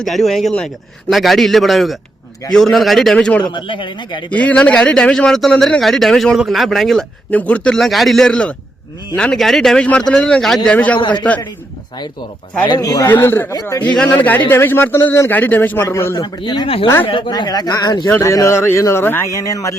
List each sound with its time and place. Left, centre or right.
0.0 s a man's voice: centre
0.5 s speech: centre
1.1 s a man's voice: centre
3.4 s speech: left
4.3 s a man's voice: centre
7.3 s speech: centre
7.8 s a man's voice: centre
12.6 s speech: left
13.1 s speech: left
13.8 s speech: centre; by 16.1 s left
16.1 s speech: left
17.1 s speech: left
18.1 s speech: left
19.5 s a man's voice: left